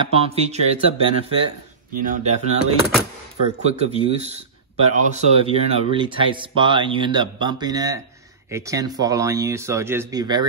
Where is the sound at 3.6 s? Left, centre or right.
Centre.